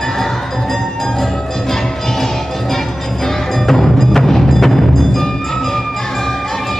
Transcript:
(no speech)